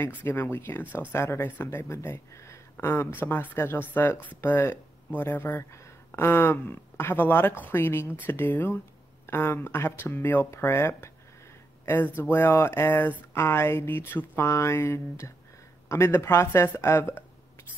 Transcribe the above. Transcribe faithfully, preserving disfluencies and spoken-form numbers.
Thanksgiving weekend. So Saturday, Sunday, Monday. Um, so my schedule sucks, but whatever. Um, I have a lot of cleaning to do. Um, I have to meal prep, as well as I need to find, I'm in the process of